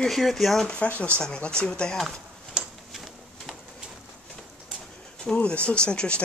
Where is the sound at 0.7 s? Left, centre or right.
Left.